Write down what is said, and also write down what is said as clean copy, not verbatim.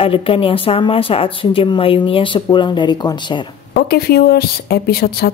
Adegan yang sama saat Sunjae memayunginya sepulang dari konser. Oke viewers, episode 1.